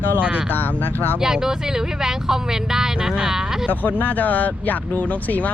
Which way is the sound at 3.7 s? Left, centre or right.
Left.